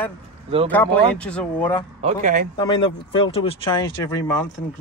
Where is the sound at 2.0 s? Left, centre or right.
Right.